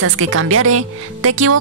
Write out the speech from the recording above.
Que cambiaré, te equivocas.